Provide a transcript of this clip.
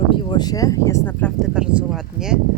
Zrobiło się, jest naprawdę bardzo ładnie.